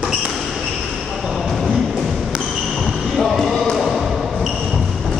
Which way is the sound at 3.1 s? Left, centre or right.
Centre.